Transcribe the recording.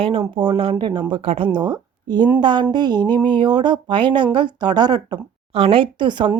பயணம் போன ஆண்டு நம்ம கடந்தோம். இந்த ஆண்டு இனிமையோட பயணங்கள் தொடரட்டும். அனைத்து சொந்த.